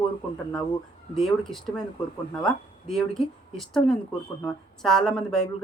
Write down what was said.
కోరుకుంటున్నావు? దేవుడికి ఇష్టమైనది కోరుకుంటున్నావా? దేవుడికి ఇష్టం లేనిది కోరుకుంటున్నావా? చాలామంది బైబిల్.